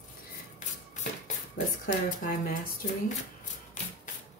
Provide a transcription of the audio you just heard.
Let's clarify mastery.